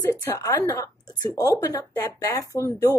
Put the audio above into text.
it to open up that bathroom door.